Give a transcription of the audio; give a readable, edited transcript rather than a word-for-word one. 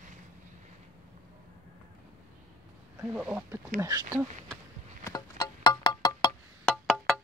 Evo opet nešto.